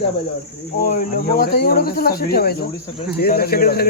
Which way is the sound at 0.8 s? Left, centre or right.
Left.